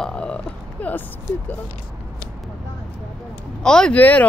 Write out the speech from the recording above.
Caspita. Oh, è vero.